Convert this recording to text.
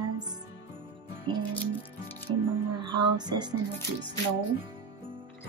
And yung mga houses na nag-snow.